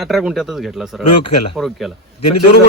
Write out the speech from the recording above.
18 गुंठ्यातच घेतला सर. प्रयोग केला. प्रयोग केला. त्यांनी 2.